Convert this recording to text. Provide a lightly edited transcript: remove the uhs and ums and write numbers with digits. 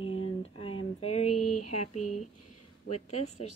And I am very happy with this. There's